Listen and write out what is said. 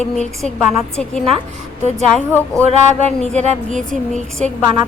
Milkshake বানাচ্ছে কি না। তো যাই হোক, ওরা আবার নিজেরা গিয়েছে মিল্কশেক বানাতে।